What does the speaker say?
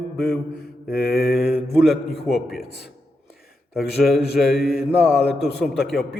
Był dwuletni chłopiec. Także, że no ale to są takie opisy.